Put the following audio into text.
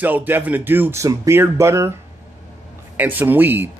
Sell Devin the Dude some beard butter and some weed.